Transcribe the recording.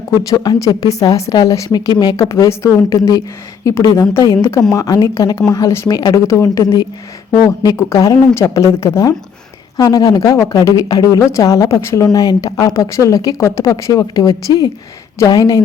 కూర్చో అని చెప్పి సహస్రలక్ష్మికి మేకప్ వేస్తూ ఉంటుంది. ఇప్పుడు ఇదంతా ఎందుకమ్మా అని కనక మహాలక్ష్మి అడుగుతూ ఉంటుంది. ఓ, నీకు కారణం చెప్పలేదు కదా. అనగనగా ఒక అడవిలో చాలా పక్షులు ఉన్నాయంట. ఆ పక్షుల్లోకి కొత్త పక్షి ఒకటి వచ్చి జాయిన్ అయింది.